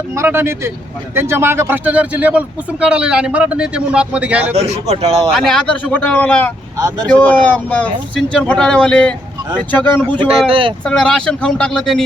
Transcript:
मराठा नेते त्यांच्या मागे भ्रष्टाचारचे लेबल पुसून काढायला आणि मराठा नेते म्हणून आतमध्ये घ्यायला तुम्ही. आणि आदर्श घोटाळावाला तो, सिंचन घोटाळेवाले, ते छगन भुजबळ, सगळं राशन खाऊन टाकलं त्यांनी.